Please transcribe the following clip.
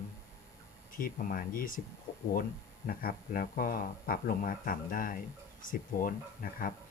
ที่ประมาณ 26 โวลต์นะครับ แล้วก็ปรับลงมาต่ำได้ 10 โวลต์นะครับ